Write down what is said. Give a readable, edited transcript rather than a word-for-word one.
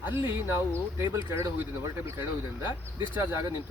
ಅಲ್ಲಿ ನಾವು ಟೇಬಲ್ ಕೆಳಗಡೆ ಹೋಗಿದ್ದರಿಂದ, ವಾಟರ್ ಟೇಬಲ್ ಕೆಳಗಡೆ ಹೋಗಿದ್ದರಿಂದ ಡಿಸ್ಚಾರ್ಜ್ ಆಗ ನಿಂತು.